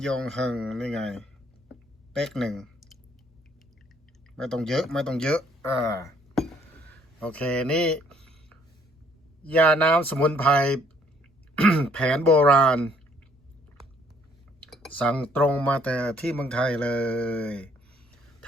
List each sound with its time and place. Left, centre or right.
0.0 s speech: centre
4.4 s speech: centre
9.4 s speech: centre
14.7 s speech: centre